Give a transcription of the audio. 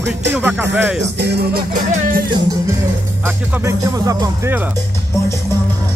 Riquinho Vaca Véia. Aqui também temos a bandeira.